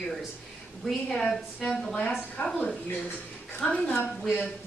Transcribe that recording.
Years. We have spent the last couple of years coming up with